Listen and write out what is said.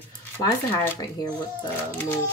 Why is the Hierophant here with the Moon?